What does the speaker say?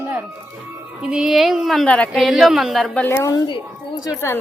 ఇది ఏం మందార అక్క? ఎల్లో మందార భలే ఉంది పువ్వు చూడటానికి.